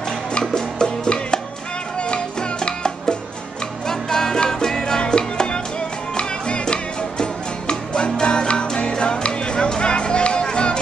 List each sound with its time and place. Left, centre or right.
0.3 s music: centre